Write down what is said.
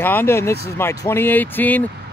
Honda, and this is my 2018